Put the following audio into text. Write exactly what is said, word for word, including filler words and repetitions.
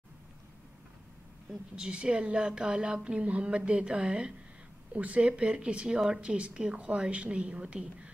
जिसे अल्लाह ताला अपनी मोहब्बत देता है उसे फिर किसी और चीज़ की ख्वाहिश नहीं होती।